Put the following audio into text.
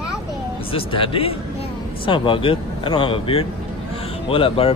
Is this Daddy? Yeah. It's not about good. I don't have a beard. Wala.